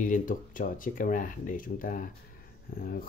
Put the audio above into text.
Liên tục cho chiếc camera để chúng ta.